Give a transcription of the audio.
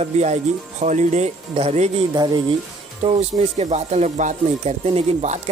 भी आएगी, हॉलीडे धरेगी धरेगी, तो उसमें इसके बात हम लोग बात नहीं करते, लेकिन बात।